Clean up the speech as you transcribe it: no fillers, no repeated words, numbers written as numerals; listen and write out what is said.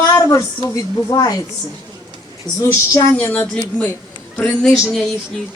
Варварство відбувається, знущання над людьми, приниження їхньої.